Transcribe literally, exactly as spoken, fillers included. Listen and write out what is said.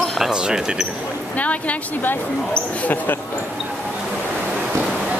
That's true, they do. Now I can actually buy some.